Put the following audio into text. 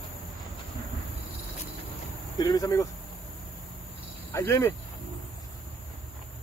Miren, mis amigos. Ahí viene.